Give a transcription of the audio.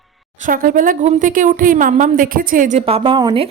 সকালবেলা ঘুম থেকে উঠেই মাম্মাম দেখেছে যে বাবা অনেক